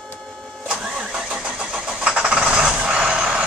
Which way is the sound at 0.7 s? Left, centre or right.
Centre.